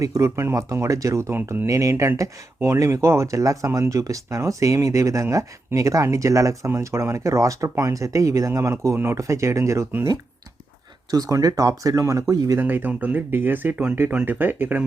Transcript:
Recruitment మొత్తం కూడా జరుగుతూ ఉంటుంది. నేను ఏంటంటే ఓన్లీ మీకు ఒక జిల్లాకు సంబంధించి చూపిస్తున్నాను. సేమ్ ఇదే విధంగా మిగతా అన్ని జిల్లాలకు సంబంధించి కూడా మనకి రోస్టర్ పాయింట్స్ అయితే ఈ విధంగా మనకు నోటిఫై చేయడం జరుగుతుంది. చూసుకోండి, టాప్ సైడ్లో మనకు ఈ విధంగా అయితే ఉంటుంది DSC 2025. ఇక్కడ.